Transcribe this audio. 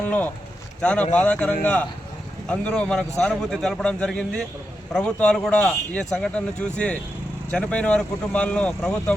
చాలా బాధాకరంగా అందరూ మనకు సానుభూతి తెలపడం జరిగింది. ప్రభుత్వాలు కూడా ఈ సంఘటనను చూసి చనిపోయిన వారి కుటుంబాలను ప్రభుత్వం.